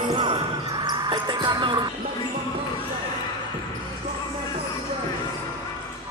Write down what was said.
They think I know them.